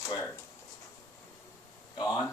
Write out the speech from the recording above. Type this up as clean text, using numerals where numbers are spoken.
Squared. Gone.